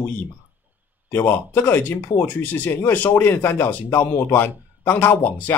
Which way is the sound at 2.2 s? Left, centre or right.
Left.